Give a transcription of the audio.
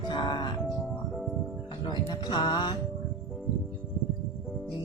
ค่ะโอ้ อร่อยนะคะ